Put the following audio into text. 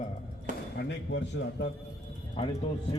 अनेक वर्ष जातात आणि तो.